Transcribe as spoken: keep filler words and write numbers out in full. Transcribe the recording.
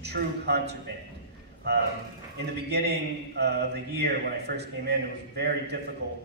True concert band. Um, in the beginning uh, of the year, when I first came in, it was very difficult.